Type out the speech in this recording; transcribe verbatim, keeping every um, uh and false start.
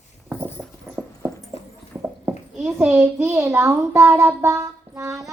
ఈ సేఠ్జీ ఎలా ఉంటాడబ్బా? నాలా.